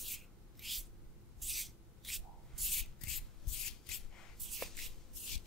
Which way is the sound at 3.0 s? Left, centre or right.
Left.